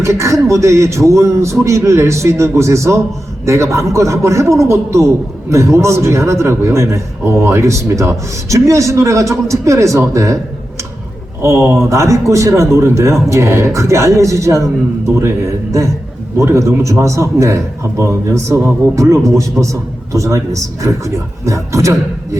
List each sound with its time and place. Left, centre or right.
0.0 s a man's voice: right
11.4 s a man's voice: right